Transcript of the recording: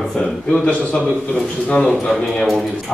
Były też osoby, którym przyznano uprawnienia łowieckie.